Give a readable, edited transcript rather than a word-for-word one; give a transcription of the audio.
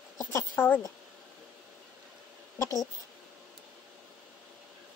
Is just fold the pleats.